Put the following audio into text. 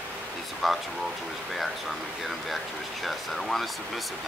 He's about to roll to his back, so I'm going to get him back to his chest. I don't want to submissive.